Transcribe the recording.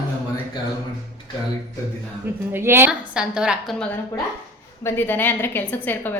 ನಮ್ಮ ಮನೆ ಕಾಲಿಟ್ಟ ದಿನ. ಏ ಸಂತವ್ರ ಅಕ್ಕನ ಮಗನೂ ಕೂಡ ಬಂದಿದ್ದಾನೆ. ಅಂದರೆ ಕೆಲ್ಸಕ್ಕೆ ಸೇರ್ಕೋಬೇಕು.